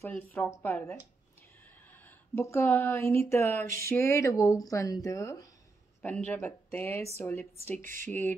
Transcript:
Full frock ಪಾಡ್ದೆ. ಬೊಕ್ಕ ಇನಿತ shade ಒವು ಪಂದ್ ಪಂಡ್ರೆ ಬತ್ತೆ. So lipstick shade.